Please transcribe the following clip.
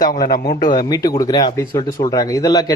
அவங்கள நான் மீட்டு கொடுக்குறேன் அப்படின்னு சொல்லிட்டு சொல்றாங்க. இதெல்லாம்.